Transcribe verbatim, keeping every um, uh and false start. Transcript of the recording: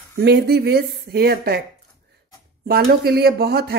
Mehndi base hair pack बालों के लिए बहुत।